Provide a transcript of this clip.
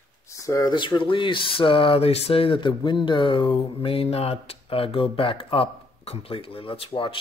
So this release, they say that the window may not go back up completely. Let's watch.